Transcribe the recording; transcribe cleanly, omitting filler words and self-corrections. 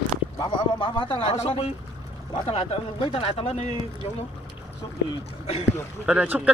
Bỏ tao lại, tao lên đi. Bỏ tao lại, quay tao lại, tao lên đi, vô vô. Đây này, xúc.